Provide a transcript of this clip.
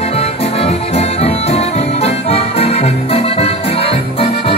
(no speech)